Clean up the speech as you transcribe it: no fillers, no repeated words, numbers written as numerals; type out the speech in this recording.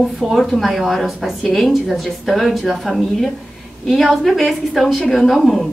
Conforto maior aos pacientes, às gestantes, à família e aos bebês que estão chegando ao mundo.